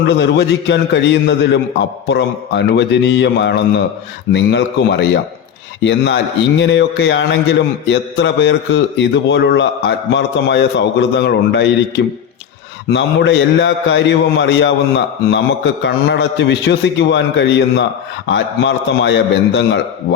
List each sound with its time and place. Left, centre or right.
0.0 s a man's voice: left
12.9 s a man's voice: left
15.8 s a man's voice: left